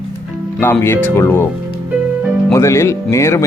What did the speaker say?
நாம் ஏற்றுக்கொள்வோம். முதலில் நேர்மை.